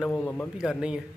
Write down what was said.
वो मम्मा भी घर नहीं है।